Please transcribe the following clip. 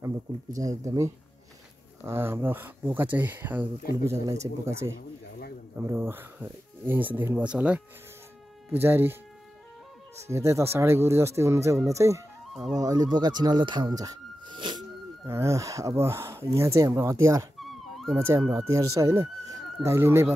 हाम्रो कुलपूजा एकदमै हाम्रो बोका चाहिँ कुलपूजाको लागि चाहिँ बोका चाहिँ हाम्रो यहीँ देख्नुभएको छ होला। पुजारी हेर्दै त साँडे गोरु जस्तै हुनुहुन्छ हुन चाहिँ, अब अहिले बोका छिनाल्दा थाहा हुन्छ। अब यहाँ चाहिँ हाम्रो हतियार, यसमा चाहिँ हाम्रो हतियार छ होइन, दाइले नै।